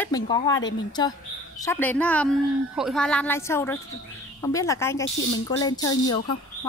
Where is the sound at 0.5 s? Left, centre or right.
Left.